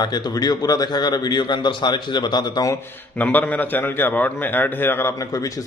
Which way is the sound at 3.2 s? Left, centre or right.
Left.